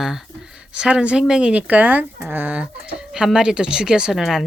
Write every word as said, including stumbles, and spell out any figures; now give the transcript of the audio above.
살은 생명이니까 어, 한 마리도 죽여서는 안.